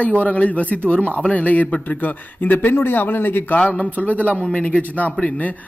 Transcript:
சாலையோரங்களில் வசித்து வரும் அவலநிலை ஏற்பட்டிருக்கு. இந்த பெண்ணுடைய அவலநிலைக்கு காரணம் சொல்வதெல்லாம் உண்மை நிகழ்ச்சி தான் அப்படின்னு.